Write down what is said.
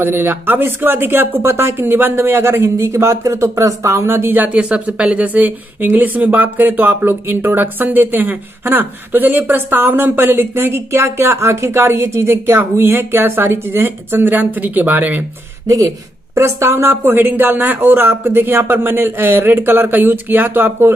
लेना। अब इसके बाद देखिए आपको पता है कि निबंध में अगर हिंदी की बात करें तो प्रस्तावना दी जाती है सबसे पहले, जैसे इंग्लिश में बात करें तो आप लोग इंट्रोडक्शन देते हैं, है ना। तो चलिए प्रस्तावना में पहले लिखते हैं कि क्या क्या आखिरकार ये चीजें क्या हुई हैं, क्या सारी चीजें हैं चंद्रयान 3 के बारे में। देखिए प्रस्तावना आपको हेडिंग डालना है और आपको देखिए यहाँ पर मैंने रेड कलर का यूज किया है तो आपको